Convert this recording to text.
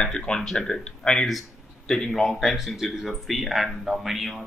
And click on generate. And it is taking long time since it is a free and many are